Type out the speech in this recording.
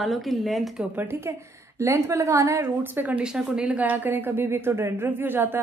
बालों की लेंथ के ऊपर, ठीक है, लेंथ पे लगाना है, रूट्स पे कंडीशनर को नहीं लगाया करें कभी भी, एक तो डैंड्रफ भी हो जाता है।